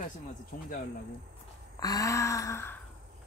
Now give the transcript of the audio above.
심어서 종자하려고. 아.